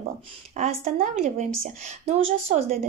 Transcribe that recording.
А останавливаемся на уже созданной.